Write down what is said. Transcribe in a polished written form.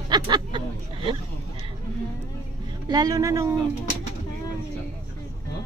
Lalo na nung.